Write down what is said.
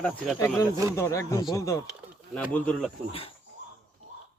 একজন ভুল ধর, একজন ভুল ধর। না, ভুল ধরে লাগতো না।